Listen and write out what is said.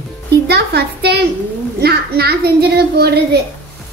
இதுதான் first time நான் செஞ்சதை போடுறது.